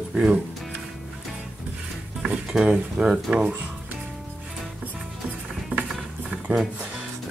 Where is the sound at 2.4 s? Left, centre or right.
Centre.